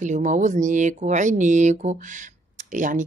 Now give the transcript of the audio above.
اللي هما وذنيك وعينيك يعني.